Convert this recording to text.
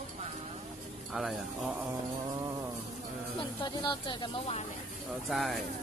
อะไรอ่ะ อ๋ออ๋อ เหมือนตัวที่เราเจอกันเมื่อวานเลย เออใช่